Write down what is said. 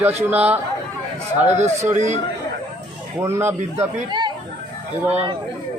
রচনা সারদেশ্বরী কন্যা বিদ্যাপীঠ এবং